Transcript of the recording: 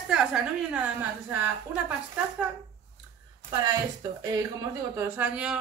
Está, o sea, no viene nada más, o sea, una pastaza para esto. Como os digo, todos los años.